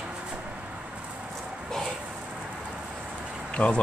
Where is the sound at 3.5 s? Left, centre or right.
Left.